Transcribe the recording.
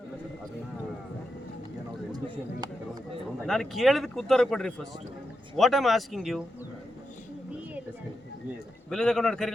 ಅದನ್ನು ಈಗ ನಾವು NPC ಕೆಲವೊಂದು ನಾನು ಕೇಳಿದಕ್ಕೆ ಉತ್ತರ ಕೊಡ್ರಿ first. What I'm asking you? Village account curry.